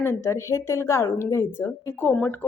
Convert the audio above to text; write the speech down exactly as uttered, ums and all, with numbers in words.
नंतर हे तेल गाळून घ्यायचं. कोमट.